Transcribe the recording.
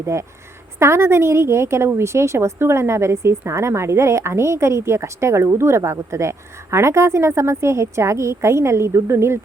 ಸ್ನಾನದ ನೀರಿಗೆ ಕೆಲವು ವಿಶೇಷ ವಸ್ತುಗಳನ್ನು ಬೆರೆಸಿ ಸ್ನಾನ ಮಾಡಿದರೆ ಅನೇಕ ರೀತಿಯ ಕಷ್ಟಗಳು ದೂರವಾಗುತ್ತದೆ. ಹಣಕಾಸಿನ ಸಮಸ್ಯೆ ಹೆಚ್ಚಾಗಿ ಕೈನಲ್ಲಿ ದುಡ್ಡು.